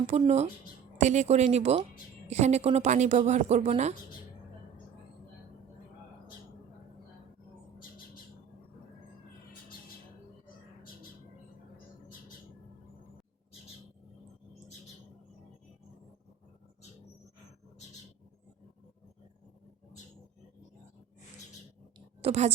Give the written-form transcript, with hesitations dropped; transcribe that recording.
সম্পূর্ণ তেলে করে নিব, এখানে কোনো পানি ব্যবহার করব না। তো ভাজি।